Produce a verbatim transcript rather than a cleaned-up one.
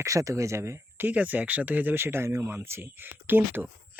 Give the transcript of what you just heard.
একসাথে হয়ে যাবে। ঠিক আছে, একসাথে হয়ে যাবে সেটা আমিও মানছি, কিন্তু।